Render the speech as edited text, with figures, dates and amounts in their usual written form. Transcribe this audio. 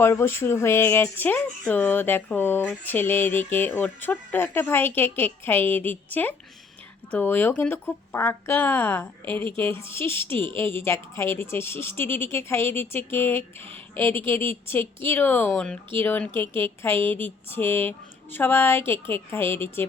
পর্ব শুরু হয়ে গেছে। তো দেখো ছেলে এদিকে ওর ছোট্ট একটা ভাইকে কেক খাইয়ে দিচ্ছে। তো এও কিন্তু খুব পাকা। এদিকে সৃষ্টি, এই যে যাকে খাইয়ে দিচ্ছে, সৃষ্টি দিদিকে খাইয়ে দিচ্ছে কেক। এদিকে দিচ্ছে কিরণ, কিরণকে কেক খাইয়ে দিচ্ছে। সবাইকে কেক খাইয়ে দিচ্ছে।